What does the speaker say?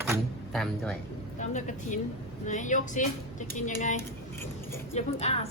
ตามด้วย ตามด้วยกระถินไหนยกสิ จะกินยังไง อย่าเพิ่งอ้า